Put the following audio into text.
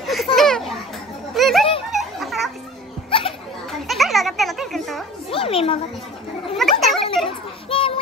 ねえ、誰？え、誰が上がってんの？てんくんとミンミンも上がってる。また来てる、ねえ、もう。